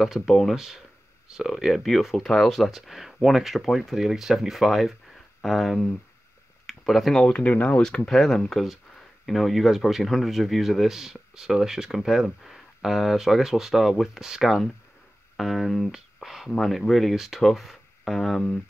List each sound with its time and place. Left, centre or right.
0.0 s speech: centre
6.6 s a sound: centre
7.2 s speech: centre
7.8 s speech: centre